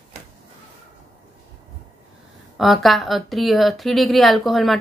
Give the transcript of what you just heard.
3 degree alcohol માટે.